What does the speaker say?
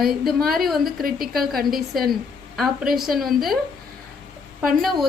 இது மாதிரி வந்து critical condition, operation வந்து பண்ண.